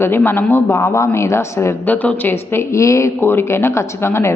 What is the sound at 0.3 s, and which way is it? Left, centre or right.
Speech, left.